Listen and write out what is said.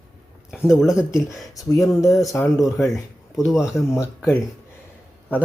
இந்த உலகத்தில் உயர்ந்த சான்றோர்கள் பொதுவாக மக்கள்.